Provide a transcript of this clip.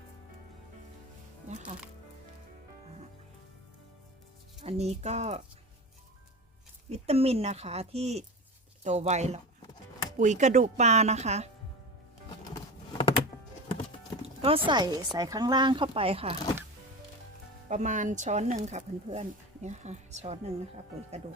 นะคะ อันนี้ก็ วิตามินนะคะที่ โตไวหรอก ปุ๋ยกระดูกปลานะคะ ก็ใส่ข้างล่างเข้าไปค่ะ ประมาณช้อนหนึ่งค่ะเพื่อนๆเนี่ยค่ะ ช้อนหนึ่งนะคะ ปุ๋ยกระดูก